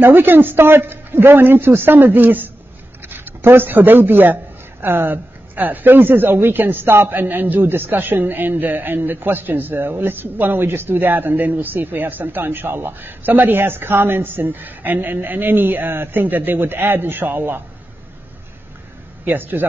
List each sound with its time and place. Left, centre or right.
0.0 s a woman's voice: right
19.2 s a woman's voice: right